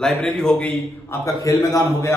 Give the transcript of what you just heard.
Library हो गई, आपका खेल मैदान हो गया।